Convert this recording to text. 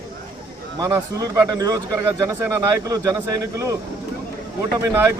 మన సూళ్లూరుపేట నియోజకవర్గ జనసేన నాయకులు, జన సైనికులు, కూటమి నాయకులు.